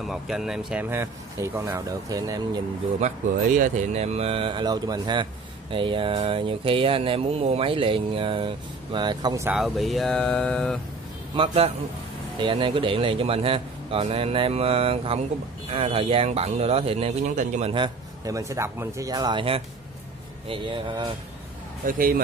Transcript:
Một cho anh em xem ha. Thì con nào được thì anh em nhìn vừa mắt vừa ý thì anh em alo cho mình ha. Thì nhiều khi anh em muốn mua máy liền mà không sợ bị mất đó thì anh em cứ điện liền cho mình ha. Còn anh em không có thời gian bận rồi đó thì anh em cứ nhắn tin cho mình ha, thì mình sẽ đọc, mình sẽ trả lời ha. Thì đôi khi mà.